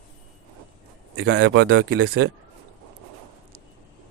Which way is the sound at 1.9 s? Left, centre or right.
Right.